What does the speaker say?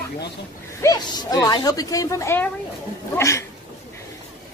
You want some? Fish! Oh, I hope it came from Ariel.